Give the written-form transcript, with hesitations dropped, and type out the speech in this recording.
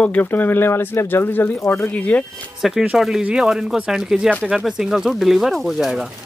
Gift में मिलने वाले, इसलिए आप जल्दी जल्दी ऑर्डर कीजिए, स्क्रीनशॉट लीजिए और इनको सेंड कीजिए, आपके घर पे single suit deliver हो जाएगा।